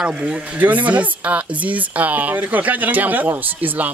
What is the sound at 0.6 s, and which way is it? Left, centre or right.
A man's voice, right.